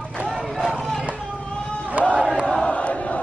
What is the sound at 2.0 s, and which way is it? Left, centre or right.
Crowd, right.